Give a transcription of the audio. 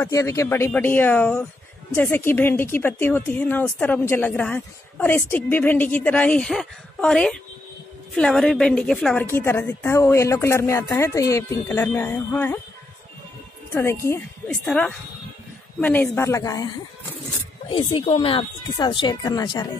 पत्तियाँ देखिए बड़ी बड़ी, जैसे कि भिंडी की पत्ती होती है ना, उस तरह मुझे लग रहा है। और ये स्टिक भी भिंडी की तरह ही है और ये फ्लावर भी भिंडी के फ्लावर की तरह दिखता है। वो येलो कलर में आता है तो ये पिंक कलर में आया हुआ है। तो देखिए इस तरह मैंने इस बार लगाया है, इसी को मैं आपके साथ शेयर करना चाह रही।